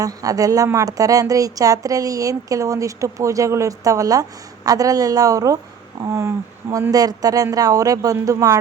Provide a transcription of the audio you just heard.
ಅದೆಲ್ಲ ಮಾಡ್ತಾರೆ. ಅಂದರೆ ಈ ಜಾತ್ರೆಯಲ್ಲಿ ಏನು ಕೆಲವೊಂದಿಷ್ಟು ಪೂಜೆಗಳು ಇರ್ತಾವಲ್ಲ, ಅದರಲ್ಲೆಲ್ಲ ಅವರು ಮುಂದೆ ಇರ್ತಾರೆ. ಅಂದರೆ ಅವರೇ ಬಂದು.